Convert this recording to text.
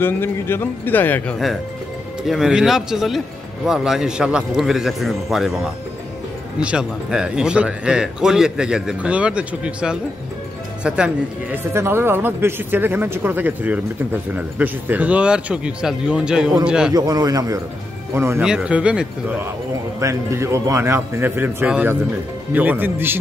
Döndüm gidiyordum, bir daha yakaladım. He. Yemin ediyorum. Bugün ne yapacağız Ali? Vallahi inşallah bugün vereceksiniz bu parayı bana. İnşallah. He inşallah. Orada He, o niyetle geldim ben. Clover de çok yükseldi. Zaten alır almaz 500 TL hemen çikolata getiriyorum bütün personele. 500 TL. Clover çok yükseldi. Yonca yonca. Yok, onu oynamıyorum. Onu oynamıyorum. Niye tövbe mi ettin? O bana ne yaptı, ne film söyledi yazdım. Milletin dişini